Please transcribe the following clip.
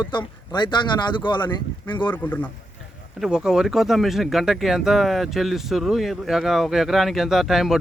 ప్రభుత్వం రైతాంగాన్ని ఆదుకోవాలని మేము కోరుకుంటున్నాం. అంటే ఒక వరి కోత మిషన్ గంటకి ఎంత చెల్లిస్తుర్రు? ఒక ఎకరానికి ఎంత టైం పడుతుంది?